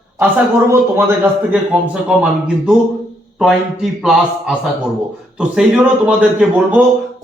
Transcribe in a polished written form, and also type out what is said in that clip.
আশা করব তোমাদের কাছ থেকে কমসে কম আমি কিন্তু 20+ আশা করব। তো সেই জন্য তোমাদেরকে বলবো।